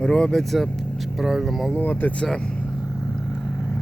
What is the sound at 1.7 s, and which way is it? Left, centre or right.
Speech, left.